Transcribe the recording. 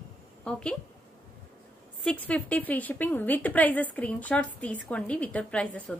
Okay, 650 free shipping with prices. Screenshots తీసుకోండి, without prices.